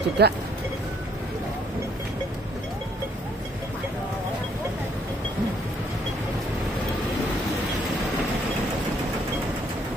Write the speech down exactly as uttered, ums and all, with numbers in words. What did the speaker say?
Juga.